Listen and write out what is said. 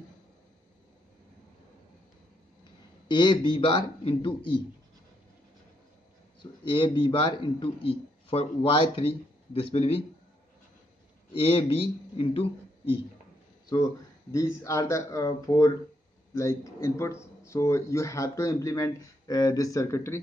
A B bar into E. So A B bar into E. For Y3 this will be A B into E. So these are the four like inputs. So you have to implement this circuitry.